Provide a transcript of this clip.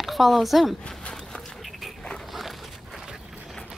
Follows them.